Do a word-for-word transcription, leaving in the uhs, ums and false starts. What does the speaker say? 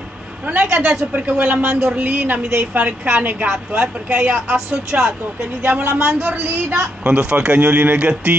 Non è che adesso perché vuoi la mandorlina mi devi fare il cane e gatto, eh, perché hai associato che gli diamo la mandorlina. Quando fa il cagnolino e il gattino.